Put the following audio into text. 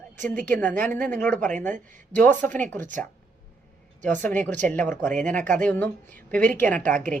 ചിന്തിക്കുന്നത്, ഞാൻ ഇന്ന് നിങ്ങളോട് പറയുന്നത് ജോസഫിനെ കുറിച്ചാണ്. ജോസഫിനെ കുറിച്ച് എല്ലാവർക്കും അറിയാം. ഞാൻ ആ കഥയൊന്നും വിവരിക്കാനായിട്ട് ആഗ്രഹിക്കുന്നു.